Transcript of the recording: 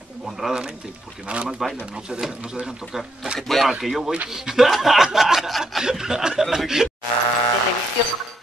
Honradamente, porque nada más bailan, no se dejan tocar. Bueno, al que yo voy. Televisión.